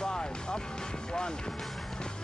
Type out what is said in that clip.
Five, up, one.